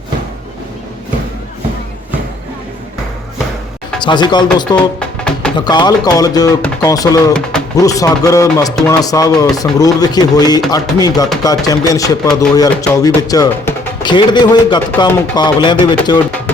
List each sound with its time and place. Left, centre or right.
4.0 s speech: centre
4.9 s music: centre
5.5 s speech: centre